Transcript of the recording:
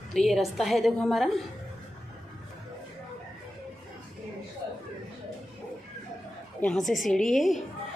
तो ये रास्ता है देखो हमारा, यहाँ से सीढ़ी है।